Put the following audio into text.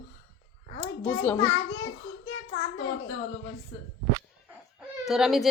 বুঝলাম না। তোমার তো ভালোবাসছে। তোর আমি।